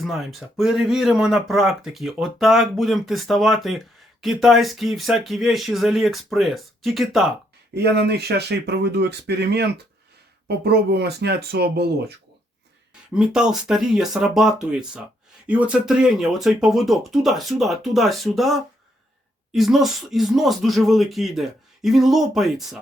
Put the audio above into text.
Дізнаємося, перевіримо на практиці. Отак будемо тестувати китайські всякі вещи з AliExpress. Тільки так. І я на них ще й проведу експеримент. Попробуємо зняти цю оболочку. Метал старіє, срабатується. І оце трення, оцей поводок туди-сюди, туди-сюди. Износ дуже великий йде. І він лопається.